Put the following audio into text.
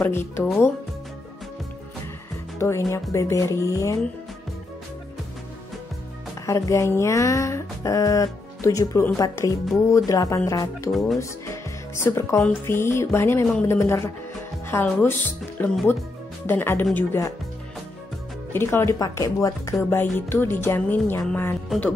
Gitu. Tuh ini aku beberin. Harganya 74.800. Super comfy, bahannya memang bener-bener halus, lembut, dan adem juga. Jadi kalau dipakai buat ke bayi itu dijamin nyaman. Untuk